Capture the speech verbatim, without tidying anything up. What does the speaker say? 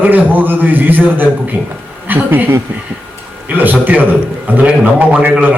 ಹೊರಗಡೆ ಹೋಗೋದು is easier than cooking. ಇಲ್ಲ, ಸತ್ಯ ಅದು. ಅಂದ್ರೆ ನಮ್ಮ ಮನೆಗಳಲ್ಲಿ.